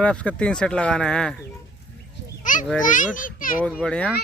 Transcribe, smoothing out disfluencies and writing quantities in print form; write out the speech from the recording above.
Wraps के 3 set लगाना है। वेरी गुड, बहुत बढ़िया।